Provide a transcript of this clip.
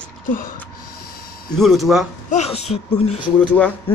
Ìlú wo ló ti wá? Òṣogbo ni. Òṣogbo ló ti wá.